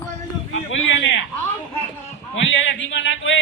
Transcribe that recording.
આ બોલિયા લે, બોલિયા લે, ધીમા નાખો.